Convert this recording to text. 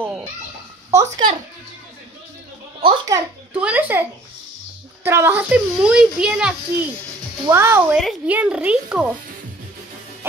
Oscar, Oscar, tú eres el... Trabajaste muy bien aquí. Wow, eres bien rico.